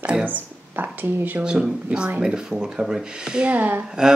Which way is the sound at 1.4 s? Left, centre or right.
Centre.